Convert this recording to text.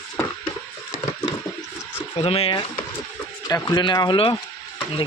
প্রথমে এটা খুলে নেওয়া হলো।